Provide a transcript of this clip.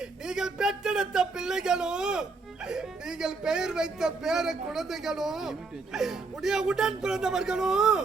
நீங்கள் பெற்றெடுத்த பிள்ளைகளும் நீங்கள் பெயர் வைத்த பேர குழந்தைகளும் உடைய உடன் பிறந்தவர்களும்.